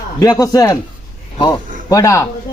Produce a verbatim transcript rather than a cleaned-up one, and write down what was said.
বিয়া করছেন? হ। কয়টা?